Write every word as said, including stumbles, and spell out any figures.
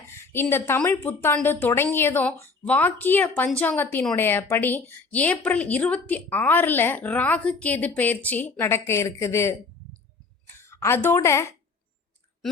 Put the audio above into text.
இந்த தமிழ் புத்தாண்டு தொடங்கியதும் வாக்கிய பஞ்சாங்கத்தினுடைய படி ஏப்ரல் இருபத்தி ஆறில் ராகு கேது பெயர்ச்சி நடக்க இருக்குது. அதோட.